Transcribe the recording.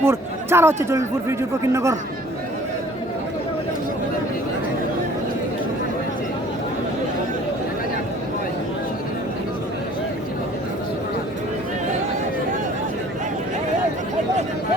4 হচ্ছে জলিলপুর ফিরোজপুর ফকিরনগর।